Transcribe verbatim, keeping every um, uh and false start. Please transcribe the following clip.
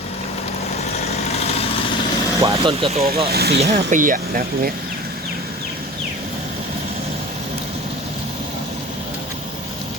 กว่าต้นจะโตก็สี่ห้าปีอะนะพวกนี้